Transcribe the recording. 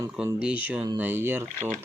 Condition na year.